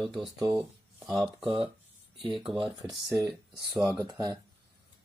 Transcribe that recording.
दोस्तों, आपका एक बार फिर से स्वागत है।